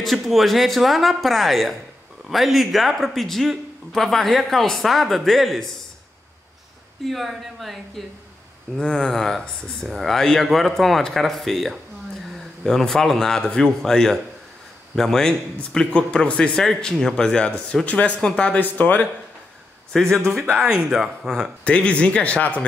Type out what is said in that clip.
Tipo, a gente lá na praia vai ligar pra pedir pra varrer a calçada deles. Pior, né, Mike? Nossa senhora. Aí agora estão lá de cara feia. Ai, meu Deus. Eu não falo nada, viu? Aí, ó. Minha mãe explicou aqui pra vocês certinho, rapaziada. Se eu tivesse contado a história, vocês iam duvidar ainda, ó. Tem vizinho que é chato mesmo.